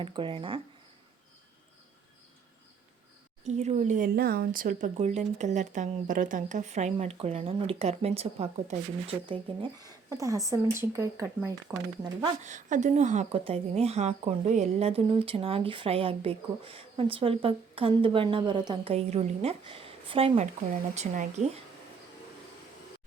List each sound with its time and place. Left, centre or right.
0.0 s a woman's voice: centre
3.4 s a woman's voice: right
12.4 s a woman's voice: right